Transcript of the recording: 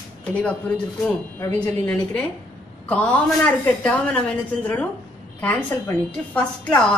தெளிவாக புரிஞ்சிருக்கும் அப்படின்னு சொல்லி நினைக்கிறேன். காமனாக இருக்க டேர்மை நம்ம என்ன செஞ்சிடணும்? கேன்சல் பண்ணிட்டு ஃபர்ஸ்ட்ல.